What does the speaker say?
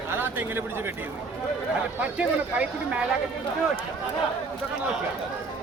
അതാ തെങ്ങില് പിടിച്ച് കെട്ടിയത്. അത് പച്ച കൊണ്ട് പൈപ്പിന് മേലാക്കി ഇത് നോക്കിയാ, ഇതൊക്കെ നോക്കിയാ.